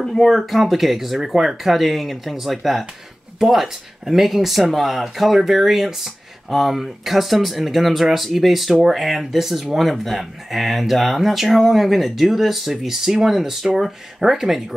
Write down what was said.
More complicated because they require cutting and things like that. But I'm making some color variants, customs in the Gundams R Us eBay store, and this is one of them. And I'm not sure how long I'm going to do this, so if you see one in the store, I recommend you